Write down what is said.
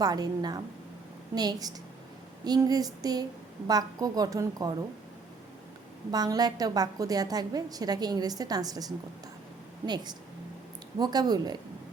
বাড়ির নাম। নেক্সট, ইংরেজিতে বাক্য গঠন করো। বাংলা একটা বাক্য দেওয়া থাকবে, সেটাকে ইংরেজিতে ট্রান্সলেশন করতে হবে। Next, vocabulary.